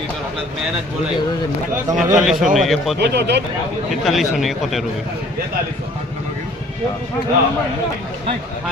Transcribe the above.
4371, 4371 રૂપિયા.